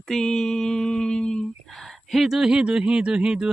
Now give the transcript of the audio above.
ಇದು ಇದು ಇದು ಇದು.